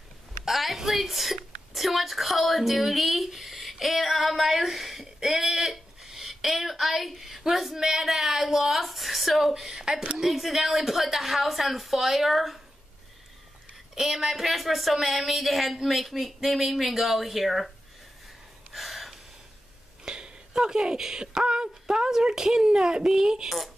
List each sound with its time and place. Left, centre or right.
0.5 s a sound: centre
0.7 s a woman's voice: centre
9.7 s speech: centre
10.1 s speech: centre
13.9 s speech: centre
18.7 s gasp: centre
20.1 s a sound: right
22.1 s speech: centre